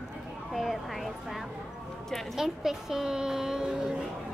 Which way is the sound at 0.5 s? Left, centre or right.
Centre.